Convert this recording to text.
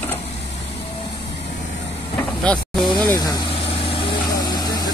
10 نہ لیسن۔